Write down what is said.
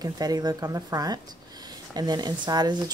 Confetti look on the front. And then inside is a